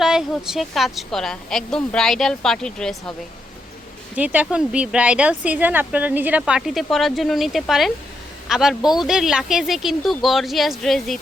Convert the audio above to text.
প্রায় হচ্ছে কাজ করা, একদম bridal party dress হবে। যেহেতু এখন ব্রাইডাল সিজন, আপনারা নিজেরা পার্টিতে পরার জন্য নিতে পারেন। আবার বউদের লাকেজে কিন্তু গর্জিয়াস ড্রেস।